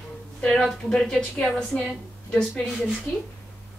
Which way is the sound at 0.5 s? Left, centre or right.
Centre.